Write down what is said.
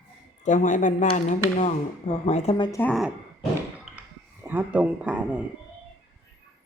จะหอยบ้านๆเนาะพี่น้องเพราะหอยธรรมชาติ เฮาตรงผ่าได้